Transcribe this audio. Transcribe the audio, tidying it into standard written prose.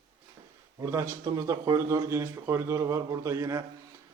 Buradan çıktığımızda koridor, geniş bir koridoru var. Burada yine